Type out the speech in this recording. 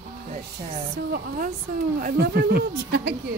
But so awesome. I love her little jacket.